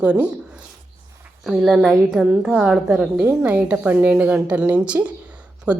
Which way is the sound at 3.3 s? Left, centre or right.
Centre.